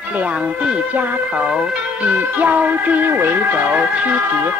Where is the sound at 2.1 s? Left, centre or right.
Right.